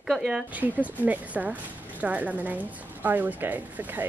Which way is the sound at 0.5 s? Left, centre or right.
Right.